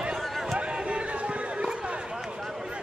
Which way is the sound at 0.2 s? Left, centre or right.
Centre.